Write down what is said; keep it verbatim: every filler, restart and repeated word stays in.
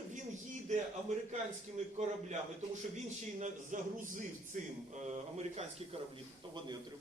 Він їде американськими кораблями, тому що він ще й на- загрузив цим е, американські кораблі, то вони отримали.